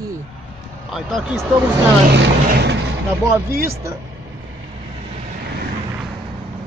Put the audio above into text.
Então aqui estamos na Boa Vista.